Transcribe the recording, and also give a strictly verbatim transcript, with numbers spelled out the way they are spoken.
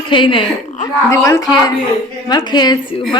খেয়ে নেয়। দি বল খেয়ে, বল খেয়েছি। বল।